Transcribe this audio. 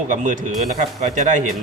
กับมือถือนะครับ ก็จะได้เห็น